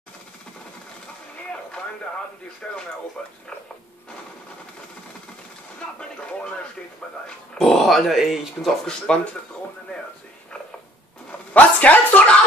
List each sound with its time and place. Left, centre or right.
2.6 s speech: centre
5.8 s speech: centre
9.0 s speech: centre
11.5 s a woman's voice: left